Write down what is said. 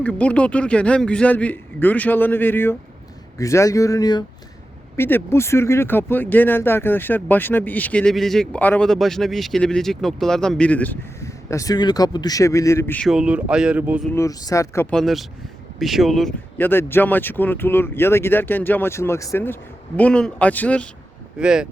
Çünkü burada otururken hem güzel bir görüş alanı veriyor, güzel görünüyor. Bir de bu sürgülü kapı genelde arkadaşlar başına bir iş gelebilecek, arabada başına bir iş gelebilecek noktalardan biridir. Ya sürgülü kapı düşebilir, bir şey olur, ayarı bozulur, sert kapanır, bir şey olur ya da cam açık unutulur ya da giderken cam açılmak istenir. Bunun açılır ve